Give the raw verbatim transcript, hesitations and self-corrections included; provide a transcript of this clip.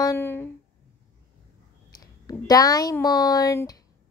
Diamond.